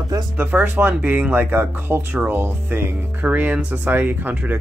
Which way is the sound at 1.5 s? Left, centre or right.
Right.